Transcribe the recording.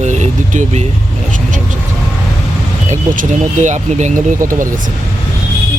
এই দ্বিতীয় বিয়ে, মানে সংসার চলছে। এক বছরের মধ্যে আপনি ব্যাঙ্গালোরে কতবার গেছেন?